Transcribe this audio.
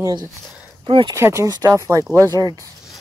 It's pretty much catching stuff like lizards.